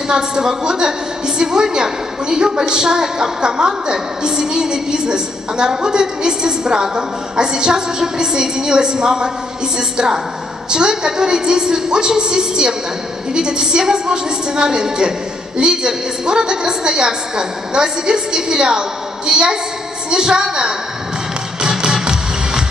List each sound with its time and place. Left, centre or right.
0.1 s a woman's voice: right
21.6 s music: right